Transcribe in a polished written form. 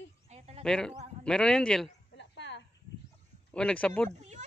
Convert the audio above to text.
Meron yan, Jill. Wala pa. Oh, nagsabod.